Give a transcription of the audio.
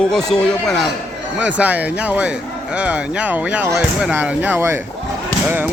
ก็สู้อยู่ มือหน้า มือซ้ายยาวไว้ ยาว ยาวไว้ มือหน้ายาวไว้